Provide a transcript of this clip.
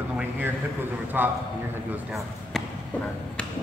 The weight here, hip goes over top, and your head goes down. All right.